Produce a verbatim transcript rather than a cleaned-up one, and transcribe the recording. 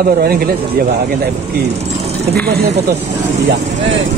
Baru ini gede dia bahagian tak pergi. Tapi kok semua putus dia.